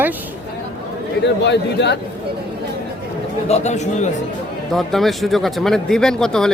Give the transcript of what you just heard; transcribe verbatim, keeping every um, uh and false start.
এটার বয়স দুই দাঁত, দরদাম সুযোগ আছে। দরদামের সুযোগ আছে, মানে দিবেন কত হলে?